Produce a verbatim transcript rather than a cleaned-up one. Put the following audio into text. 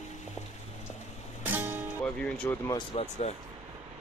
What have you enjoyed the most about today?